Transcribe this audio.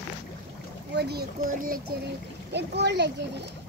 वो जी एक और लचरे, एक और लचरे।